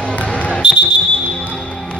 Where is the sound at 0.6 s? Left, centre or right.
Right.